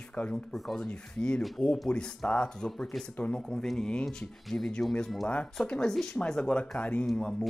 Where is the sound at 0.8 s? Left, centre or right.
Centre.